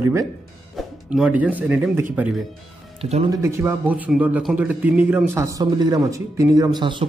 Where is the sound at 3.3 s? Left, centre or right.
Centre.